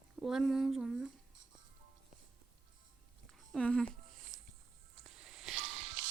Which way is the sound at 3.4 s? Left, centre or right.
Centre.